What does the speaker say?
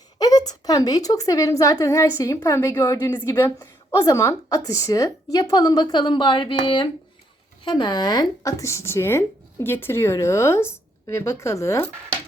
Evet, pembeyi çok severim zaten, her şeyin pembe gördüğünüz gibi. O zaman atışı yapalım bakalım Barbie. Hemen atış için getiriyoruz ve bakalım.